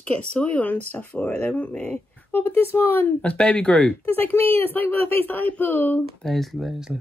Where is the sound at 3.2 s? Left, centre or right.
Left.